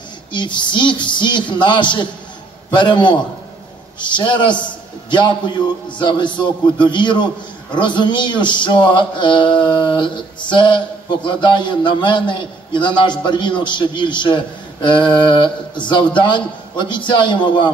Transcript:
І всіх-всіх наших перемог. Ще раз дякую за високу довіру. Розумію, що це покладає на мене і на наш Барвінок ще більше завдань. Обіцяємо вам.